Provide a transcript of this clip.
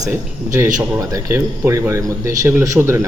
যে স্বপ্নটা দেখে পরিবারের মধ্যে সেগুলো শুধরে নেওয়া।